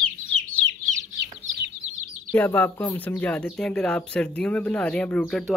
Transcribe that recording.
अब आपको हम समझा देते हैं, अगर आप सर्दियों में बना रहे हैं ब्रूडर तो।